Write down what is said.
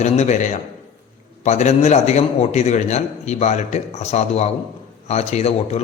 11 പേരെയാണ്. 11-ലധികം വോട്ട് ചെയ്ത് കഴിഞ്ഞാൽ ഈ ബാലറ്റ് അസാധുവാകും. ആ ചെയ്ത വോട്ടുകൾ.